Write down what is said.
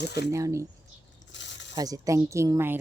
คือเป็นแนวนี้ ข้อยสิแต่งกิ่งใหม่